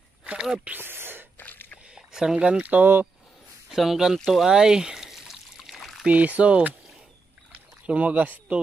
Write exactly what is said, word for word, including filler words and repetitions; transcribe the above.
Oops. Isang ganto, isang ganto ay piso. Sumagasto.